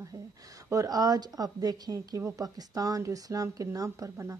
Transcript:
है। और आज आप देखें कि वो पाकिस्तान जो इस्लाम के नाम पर बना।